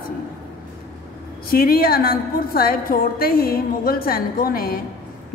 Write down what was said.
श्री आनंदपुर साहिब छोड़ते ही मुगल सैनिकों ने।